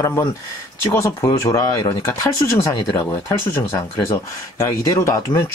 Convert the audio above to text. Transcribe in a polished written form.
한번 찍어서 보여줘라 이러니까 탈수 증상이더라고요. 탈수 증상. 그래서 야, 이대로 놔두면